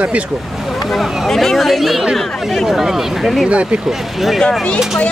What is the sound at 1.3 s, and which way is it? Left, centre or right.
Speech, centre.